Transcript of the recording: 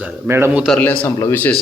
Madam उतरल्या, संपला विशेष.